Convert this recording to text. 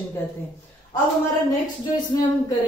कहते हैं। अब हमारा नेक्स्ट जो इसमें हम करें।